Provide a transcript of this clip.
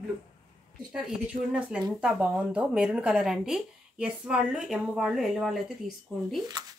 Blue. Sister ఇది చూడండి అసలు ఎంత బాగుందో, మెరూన్ కలర్ అండి. ఎస్ వాళ్ళు, ఎమ్ వాళ్ళు, ఎల్ వాళ్ళు అయితే తీసుకోండి.